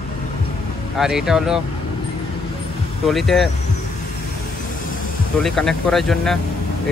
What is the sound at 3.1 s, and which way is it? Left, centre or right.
Speech, centre.